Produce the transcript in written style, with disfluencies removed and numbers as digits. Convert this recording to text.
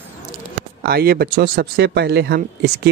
आइए बच्चों, सबसे पहले हम इसकी